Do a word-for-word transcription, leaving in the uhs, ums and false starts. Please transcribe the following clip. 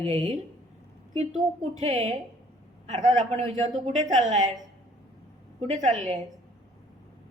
येईल की तू कुठे, अर्थात आपण विचारतो कुठे चालला आहेस, कुठे चालले आहेस.